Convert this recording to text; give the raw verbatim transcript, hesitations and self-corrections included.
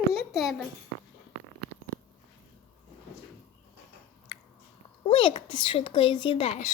Для тебе. Ой, як ти швидко її з'їдаєш.